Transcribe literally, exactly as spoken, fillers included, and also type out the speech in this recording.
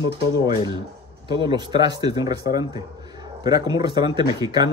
Todo el, todos los trastes de un restaurante. Pero era como un restaurante mexicano.